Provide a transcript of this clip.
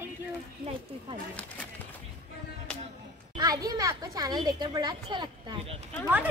Thank you. Like भी खा लिया। आदि, हमें आपका चैनल देखकर बड़ा अच्छा लगता है। बहुत।